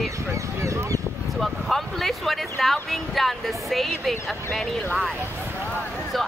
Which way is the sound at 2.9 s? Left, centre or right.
Centre.